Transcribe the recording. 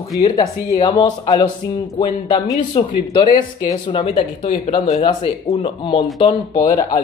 Suscribirte, así llegamos a los 50.000 suscriptores, que es una meta que estoy esperando desde hace un montón poder